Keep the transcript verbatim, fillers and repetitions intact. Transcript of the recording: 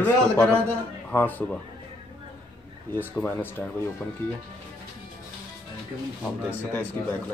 हाँ, सुबह। ये इसको मैंने stand by open की है, आप देख सकते हैं इसकी बैक।